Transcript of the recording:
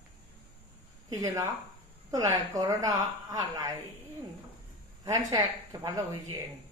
Kigel a, tulai corona hat lai in, handshake kiphal lou hi jeh in.